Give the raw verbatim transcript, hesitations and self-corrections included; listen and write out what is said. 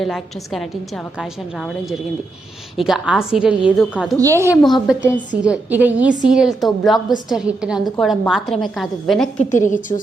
యాక్ట్రెస్గా నటించే అవకాశం రావడం జరిగింది. ఇక ఆ సీరియల్ ఏదో కాదు, ఏ హే మొహబ్బతేన్ సీరియల్. ఇక ఈ సీరియల్తో బ్లాక్ బస్టర్ హిట్ని అందుకోవడం మాత్రమే కాదు, వెనక్కి తిరిగి చూ.